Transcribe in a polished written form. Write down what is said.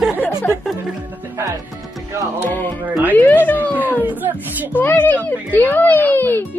Dad, it got all over. Noodles! What are you doing?